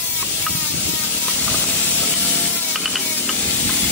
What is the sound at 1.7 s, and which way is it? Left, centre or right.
Steam, left.